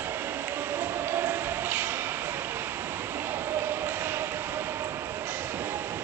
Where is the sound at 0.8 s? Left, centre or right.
Right.